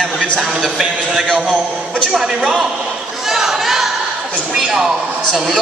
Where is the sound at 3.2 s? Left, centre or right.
Centre.